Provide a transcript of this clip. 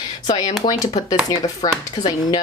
So I am going to put this near the front because I know